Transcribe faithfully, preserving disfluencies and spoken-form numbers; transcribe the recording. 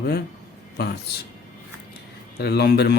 হবে পাঁচ। তাহলে লম্বের।